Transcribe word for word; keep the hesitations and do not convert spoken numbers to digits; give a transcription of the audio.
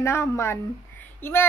หน้ามันอีแม่